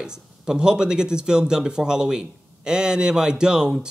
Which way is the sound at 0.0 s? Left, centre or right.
Centre.